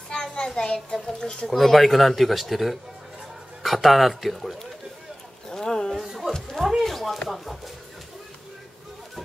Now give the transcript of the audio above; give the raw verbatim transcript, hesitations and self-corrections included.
このバイクなんていうか知ってる？刀っていうのこれ。すごい、プラレールもあったんだ。